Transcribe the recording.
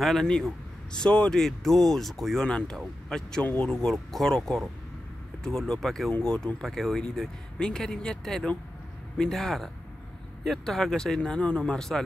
Haalani on, soodee dose ko yonanta on. Accon wonugol koro koro. Ƴettugol ɗo paquet o gootum, paquet o e ɗiɗo. Min kadi mi ƴettay ɗon, mi ndaara. Ƴetta haa gasa inna non no marsali.